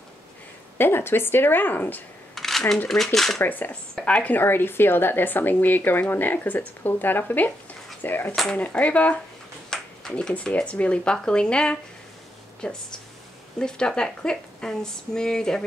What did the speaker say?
Then I twist it around and repeat the process. I can already feel that there's something weird going on there because it's pulled that up a bit. So I turn it over and you can see it's really buckling there. Just lift up that clip and smooth everything.